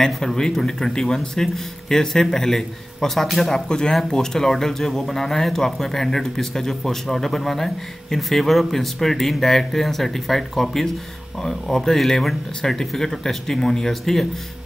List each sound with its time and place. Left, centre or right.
0.0 s speech: centre